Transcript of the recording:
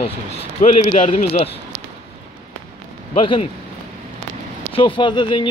Çalışıyoruz. Böyle bir derdimiz var. Bakın, çok fazla zengin.